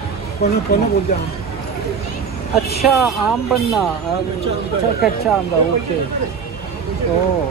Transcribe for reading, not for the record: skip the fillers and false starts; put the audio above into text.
पन्ना, पन्ना बोलते हैं। अच्छा, आम पन्ना। अच्छा, कच्चा आम का, ओके। ओ।